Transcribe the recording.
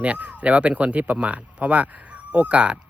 เนี่ยแสดงว่าเป็นคนที่ประมาทเพราะว่าโอกาส